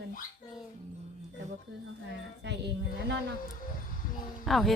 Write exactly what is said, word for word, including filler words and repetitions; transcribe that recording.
แม่น อืมก็บ่คือเฮาหาใช้เองนั่นแหละเนาะเนาะ แม่น อ้าวเฮ็ด